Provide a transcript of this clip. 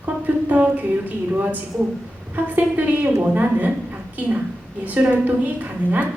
컴퓨터 교육이 이루어지고 학생들이 원하는 악기나 예술활동이 가능한